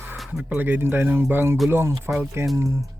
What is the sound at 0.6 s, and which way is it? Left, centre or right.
Speech, right.